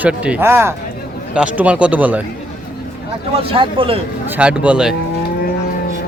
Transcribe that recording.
65। হ্যাঁ। কাস্টমার কত বলে? কাস্টমার 60 বলে। 60 বলে।